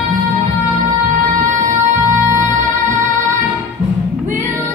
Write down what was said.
Will.